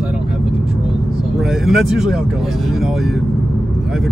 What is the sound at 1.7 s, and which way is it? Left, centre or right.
Speech, centre.